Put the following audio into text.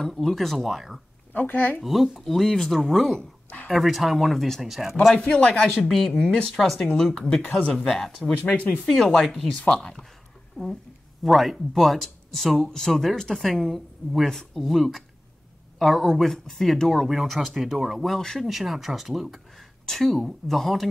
Luke is a liar. Okay. Luke leaves the room every time one of these things happens. But I feel like I should be mistrusting Luke because of that, which makes me feel like he's fine. Right, but so there's the thing with Luke, or with Theodora. We don't trust Theodora. Well, shouldn't you not trust Luke? Two, the haunting.